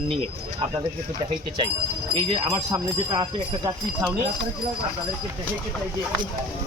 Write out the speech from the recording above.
নিয়ে আপনাদেরকে একটু দেখাইতে চাই। এই যে আমার সামনে যেটা আছে একটা যাত্রী ছাউনি, আপনাদেরকে দেখাইতে চাই যে।